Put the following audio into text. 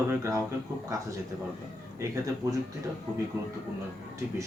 গ্রাহকের খুব কাছে যেতে পারবে। এই ক্ষেত্রে প্রযুক্তিটা খুবই গুরুত্বপূর্ণ একটি বিষয়।